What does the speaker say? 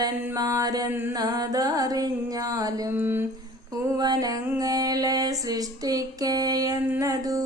ന്മാരെന്നതറിഞ്ഞാലും ഭുവനങ്ങളെ സൃഷ്ടിക്കയെന്നതു.